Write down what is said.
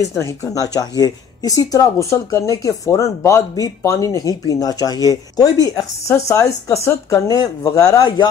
नहीं करना चाहिए। इसी तरह गुस्ल करने के फौरन बाद भी पानी नहीं पीना चाहिए। कोई भी एक्सरसाइज, कसरत करने वगैरह या।